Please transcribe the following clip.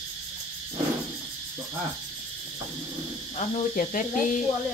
Ở nuôi chị bé pi.